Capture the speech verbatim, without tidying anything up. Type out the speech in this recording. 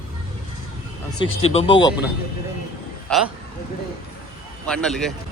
Sixty बघू आपण. हा, मांडली काय?